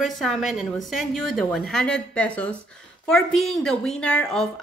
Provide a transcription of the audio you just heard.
Sa amin and we'll send you the 100 pesos for being the winner of